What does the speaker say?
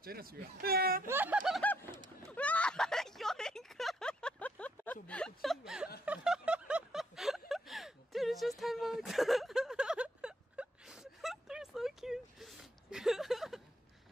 Yoink! Dude, it's just $10. They're so cute.